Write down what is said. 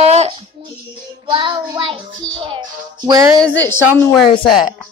At? Well, right here. Where is it? Show me where it's at.